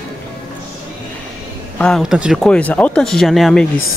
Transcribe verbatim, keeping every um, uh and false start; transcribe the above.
Ah, o tanto de coisa. Olha o tanto de anel, amigos.